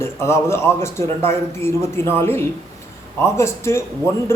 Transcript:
அதாவது August 2024இல் August 1.